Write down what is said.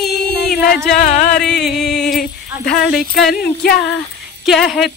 नजारे, धड़कन क्या कहती।